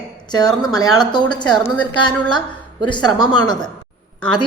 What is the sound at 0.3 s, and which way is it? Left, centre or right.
Speech, centre.